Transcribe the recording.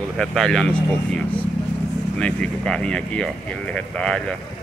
Retalhando os pouquinhos. Nem fica o carrinho aqui, ó. Ele retalha.